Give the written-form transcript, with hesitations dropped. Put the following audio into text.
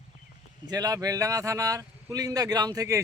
জেলা বেলডাঙ্গা থানার পুলিন্দা গ্রাম থেকে।